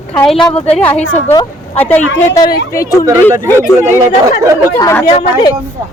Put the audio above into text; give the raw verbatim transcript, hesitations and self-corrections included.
खायला वगैरे आहे सगळं. आता इथे तर ते चुनरी चुनरी देतात ना देवीच्या मंदिरामध्ये.